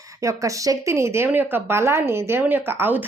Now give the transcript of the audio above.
యొక్క శక్తిని, దేవుని యొక్క బలాన్ని, దేవుని యొక్క.